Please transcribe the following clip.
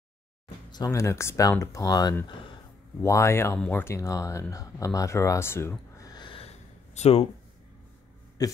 So I'm going to expound upon why I'm working on Amaterasu. So if